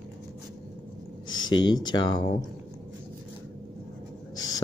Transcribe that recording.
Xin chào.